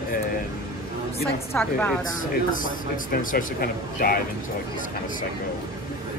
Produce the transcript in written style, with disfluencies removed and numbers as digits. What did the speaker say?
And Just like to talk about, it's then starts to kind of dive into like these kind of psycho.